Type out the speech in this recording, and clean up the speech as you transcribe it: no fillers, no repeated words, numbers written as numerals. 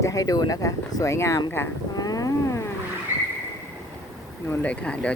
จะให้ดูนะคะ สวยงามค่ะ นู่นเลยค่ะ เดี๋ยว